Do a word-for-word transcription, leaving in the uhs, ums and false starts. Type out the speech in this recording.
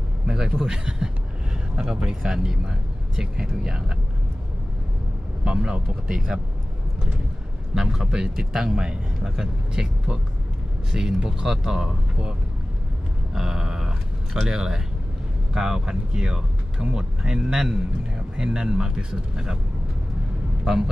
ไม่ค่อยพูด แล้วก็บริการดีมาก เช็คให้ทุกอย่างละ ปั๊มเราปกติครับ นำเขาไปติดตั้งใหม่ แล้วก็เช็คพวก ซีลพวกข้อต่อพวก เอ่อเขาเรียกอะไร กาวพันเกลียวทั้งหมดให้แน่นนะครับ ให้แน่นมากที่สุดนะครับ ปั๊ม